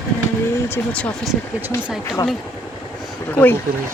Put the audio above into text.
এই যে হচ্ছে অফিসের পেছন সাইডটা অনেক কই?